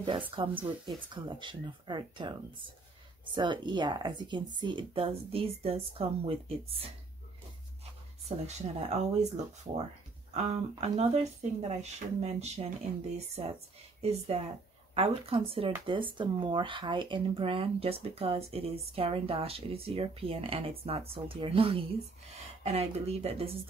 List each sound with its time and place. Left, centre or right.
0.4 s speech: centre
3.3 s speech: centre
14.0 s speech: right